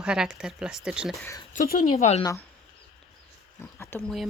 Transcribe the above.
Charakter plastyczny. Cucu nie wolno. No, a to moje.